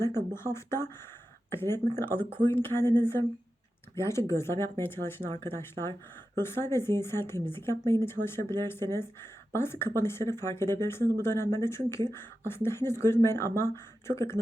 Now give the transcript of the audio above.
Özellikle bu hafta acele etmekten alıkoyun kendinizi. Birazcık gözlem yapmaya çalışın arkadaşlar. Ruhsal ve zihinsel temizlik yapmaya yine çalışabilirsiniz. Bazı kapanışları fark edebilirsiniz bu dönemlerde çünkü aslında henüz görülmeyen ama çok yakında.